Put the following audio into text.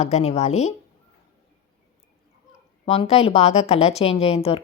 మగ్గనివ్వాలి. వంకాయలు బాగా కలర్ చేంజ్ అయ్యేంత వరకు.